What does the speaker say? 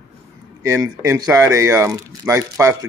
Inside a nice plastic.